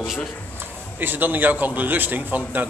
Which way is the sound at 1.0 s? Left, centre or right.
Right.